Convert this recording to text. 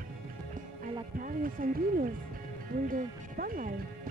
Al Lactarius sanguineus, vulgo Spangerl.